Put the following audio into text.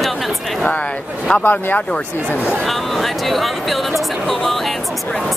No, not today. All right. How about in the outdoor season? I do all the field events except pole vault and some sprints.